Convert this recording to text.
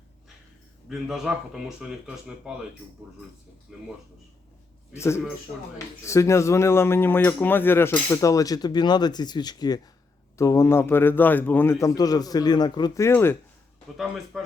В бліндажах, тому що ніхто ж не палить у буржуйці, не можна ж. Свічками пользуємося. Сьогодні дзвонила мені моя кума з Ярешок, питала, чи тобі треба ці свічки, то вона передасть, бо вони там теж в селі накрутили. Ну там із.